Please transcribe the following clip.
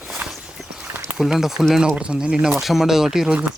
Full అంటే full ఎండ కొడుతుంది. నిన్న వర్షం పడ్డది కాబట్టి ఈరోజు.